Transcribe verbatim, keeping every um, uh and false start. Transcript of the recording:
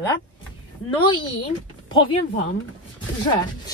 No i powiem Wam, że